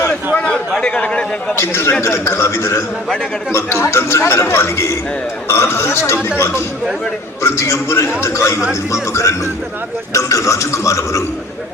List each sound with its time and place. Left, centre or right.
0.3 s a man's voice: centre
1.5 s a man's voice: left